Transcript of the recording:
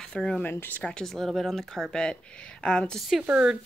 Bathroom, and she scratches a little bit on the carpet. It's a super